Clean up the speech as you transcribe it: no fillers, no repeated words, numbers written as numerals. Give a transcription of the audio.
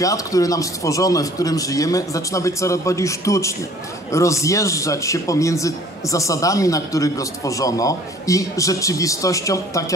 Świat, który nam stworzono, w którym żyjemy, zaczyna być coraz bardziej sztuczny. Rozjeżdżać się pomiędzy zasadami, na których go stworzono, i rzeczywistością tak,